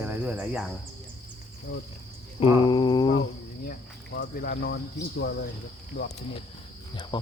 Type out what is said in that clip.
อะไรด้วยหลายอย่าง อืม เฝ้าอยู่อย่างเงี้ยพอเวลานอนทิ้งตัวเลยหลับสนิท เนี่ยพอ